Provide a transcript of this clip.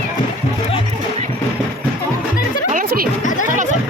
ভালো লাগছে কি? ভালো লাগছে।